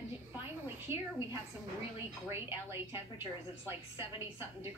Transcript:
Finally, here we have some really great LA temperatures. It's like 70-something degrees.